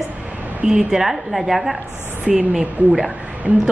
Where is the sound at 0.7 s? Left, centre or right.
Centre.